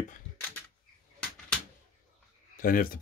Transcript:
Then you have the